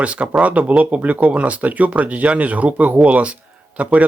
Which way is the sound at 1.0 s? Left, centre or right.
Right.